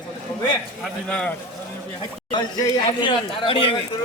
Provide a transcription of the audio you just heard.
28.